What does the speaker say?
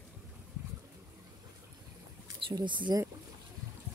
Şöyle size.